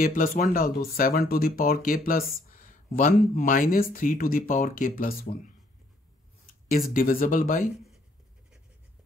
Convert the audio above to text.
K plus 1 डाल दो, 7 to the power k plus 1 minus 3 to the power k plus 1 is divisible by।